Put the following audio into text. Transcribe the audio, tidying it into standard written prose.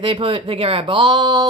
They grab all